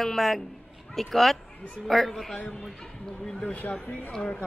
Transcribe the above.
Mag-ikot? Gusto mo na ba tayong mag-window shopping or